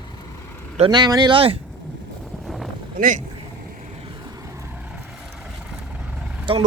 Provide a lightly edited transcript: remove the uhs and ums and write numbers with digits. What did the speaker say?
เดินหน้ามานี่เลย มานี่ ต้อง